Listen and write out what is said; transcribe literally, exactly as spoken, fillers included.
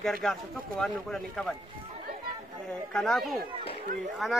Gargaarsa tokko waan nu godhan hin qaban. Kanaafuu aanaa.